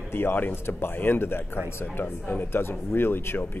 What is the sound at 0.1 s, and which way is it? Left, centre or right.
Speech, left.